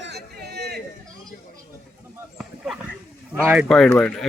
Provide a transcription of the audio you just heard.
Wide wide.